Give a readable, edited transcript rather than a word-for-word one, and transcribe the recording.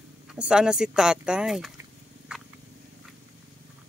Nasaan na si tatay?